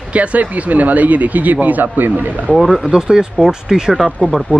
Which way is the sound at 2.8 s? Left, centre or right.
Centre.